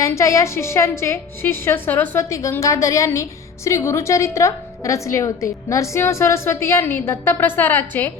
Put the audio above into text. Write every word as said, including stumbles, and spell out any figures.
त्यांच्या या शिष्यांचे शिष्य सरस्वती गंगाधर यांनी श्री गुरुचरित्र रचले होते. नरसिंह सरस्वती यांनी दत्तप्रसाराचे.